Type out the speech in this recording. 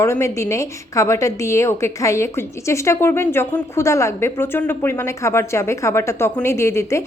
গরমের দিনে খাবারটা দিয়ে ওকে খাইয়ে চেষ্টা করবেন যখন ক্ষুধা লাগবে, প্রচণ্ড পরিমাণে খাবার চাবে, খাবারটা তখনই দিয়ে দিতে।